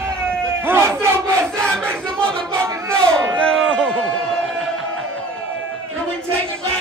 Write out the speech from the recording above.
What's up, West Side? Make some motherfucking noise! Can we take it back?